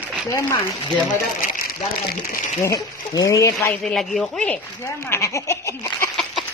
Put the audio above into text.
Gemma. Gemma daw. Ini pa ito lagi ku e. Gemma.